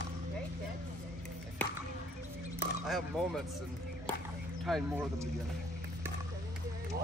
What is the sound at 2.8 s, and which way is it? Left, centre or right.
Speech, centre.